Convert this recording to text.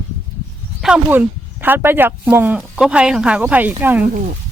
ทางพุ่นทัดไปจากหมองกอไผ่ข้างๆกอไผ่อีกทางหนึ่ง บ่รู้